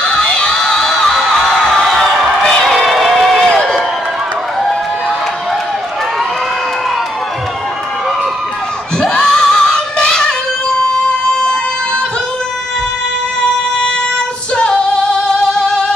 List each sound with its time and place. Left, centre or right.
0.0 s a sound: centre
9.0 s singing: centre
10.9 s yodeling: centre
14.5 s female singing: centre